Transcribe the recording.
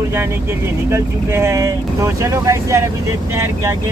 जाने के लिए निकल चुके हैं। तो चलो गाइस यार अभी देखते हैं यार क्या क्या।